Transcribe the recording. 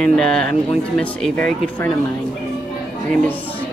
And I'm going to miss a very good friend of mine. Her name is